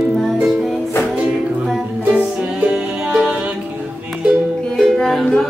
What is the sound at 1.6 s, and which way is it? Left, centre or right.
Music, centre.